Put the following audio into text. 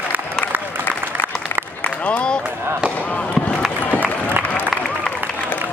No.